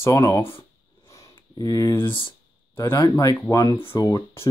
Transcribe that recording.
Sonoff is they don't make one for